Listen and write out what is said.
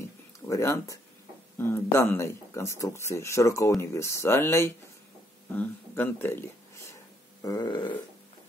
Вариант данной конструкции широкоуниверсальной гантели.